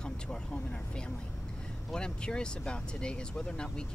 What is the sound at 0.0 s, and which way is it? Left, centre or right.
Speech, centre.